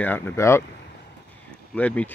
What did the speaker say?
Out and about led me